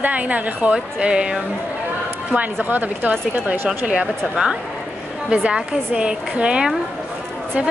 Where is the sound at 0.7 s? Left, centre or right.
Centre.